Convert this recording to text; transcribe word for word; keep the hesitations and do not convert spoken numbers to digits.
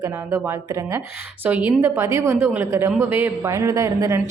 நான் வந்து வாழ்த்துறேங்க. ஸோ இந்த பதிவு வந்து உங்களுக்கு ரொம்பவே பயனுள்ளதாக இருந்து நினச்சி.